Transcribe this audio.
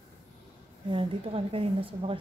Ayan, dito kami kanina sa